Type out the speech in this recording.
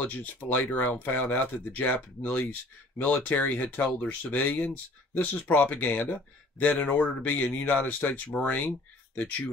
Intelligence later on found out that the Japanese military had told their civilians, this is propaganda, that in order to be a United States Marine, that you